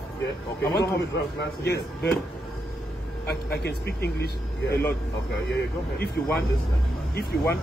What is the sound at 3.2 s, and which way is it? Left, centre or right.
Speech, left.